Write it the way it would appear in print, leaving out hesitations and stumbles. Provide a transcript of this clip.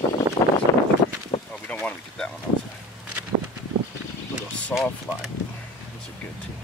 Oh, we don't want to get that one outside. Little sawfly. Those are good too.